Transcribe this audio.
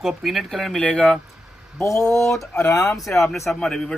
को peanut colour मिलेगा। बहुत आराम से आपने सब हमारे व्यूअर्स।